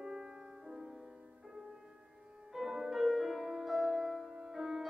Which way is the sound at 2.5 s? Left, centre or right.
Centre.